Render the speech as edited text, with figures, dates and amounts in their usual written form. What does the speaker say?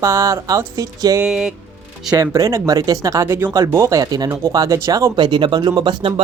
Par, outfit check! Siyempre, nagmarites na kagad yung kalbo kaya tinanong ko kagad siya kung pwede na bang lumabas ng